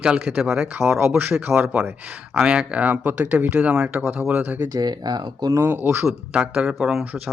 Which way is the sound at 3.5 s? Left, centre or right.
Centre.